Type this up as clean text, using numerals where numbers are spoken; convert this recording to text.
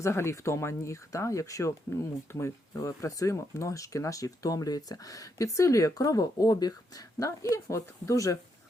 Взагалі втома ніг, да, якщо, ну, ми працюємо, ножки наші втомлюються, підсилює кровообіг, да, і от дуже.